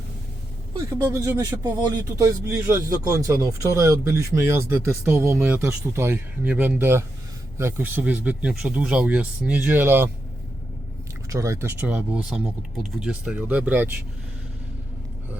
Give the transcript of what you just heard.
No i chyba będziemy się powoli tutaj zbliżać do końca. No, wczoraj odbyliśmy jazdę testową, no ja też tutaj nie będę jakoś sobie zbytnio przedłużał. Jest niedziela. Wczoraj też trzeba było samochód po 20 odebrać.